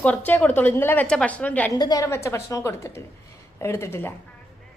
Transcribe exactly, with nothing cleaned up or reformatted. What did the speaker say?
കുറച്ചേ കൊടുത്തുള്ളൂ. ഇന്നലെ വെച്ച ഭക്ഷണം, രണ്ടു നേരം വെച്ച ഭക്ഷണം കൊടുത്തിട്ടില്ല, എടുത്തിട്ടില്ല.